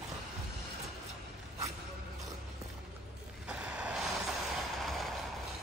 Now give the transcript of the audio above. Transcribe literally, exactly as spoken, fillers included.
(no speech)